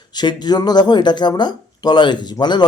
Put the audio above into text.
সেই জন্য দেখো এটাকে আমরা তলায় রেখেছি, মানে।